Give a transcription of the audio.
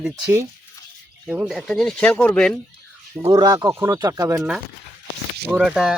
দিচ্ছি। এবং একটা জিনিস খেয়াল করবেন, গোড়া কখনো চটকাবেন না, গোড়াটা।